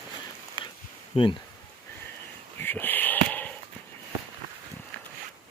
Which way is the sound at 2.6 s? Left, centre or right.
Left.